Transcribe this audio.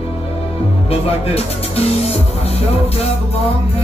Goes like this. I showed up long.